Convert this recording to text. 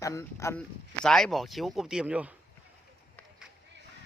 อันสายบอกคิ้วกุมเตรียมอยู่